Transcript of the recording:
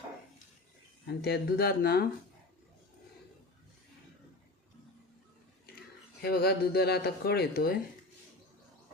आणि त्या दुधात ना, हे बघा, दुधाला आता कळ येतोय.